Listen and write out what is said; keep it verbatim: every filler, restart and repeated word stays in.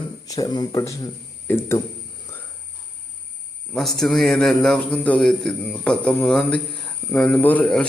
ക്ഷേമ പെൻഷൻ എത്തും. മസ്റ്ററിങ് ചെയ്ത എല്ലാവർക്കും തുക എത്തിയിരുന്നു. പത്തൊമ്പതാം തീയതി നിലമ്പൂർ.